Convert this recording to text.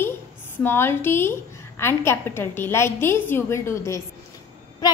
Small t and capital T. Like this you will do this.